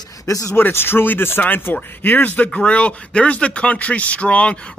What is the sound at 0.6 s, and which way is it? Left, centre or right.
Speech, left.